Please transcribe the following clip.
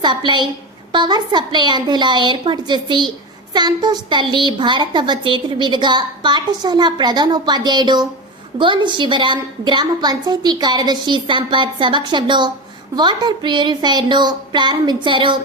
Supply, power supply అందేలా ఏర్పాటు చేసి సంతోష్ తల్లి భారతవ్వ చేతుల మీదుగా పాఠశాల ప్రధానోపాధ్యాయుడు గోని శివరాం, గ్రామ పంచాయతీ కార్యదర్శి సంపత్ సమక్షంలో వాటర్ ప్యూరిఫైయర్ ను ప్రారంభించారు.